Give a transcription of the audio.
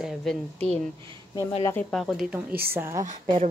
17. May malaki pa ako ditong isa, pero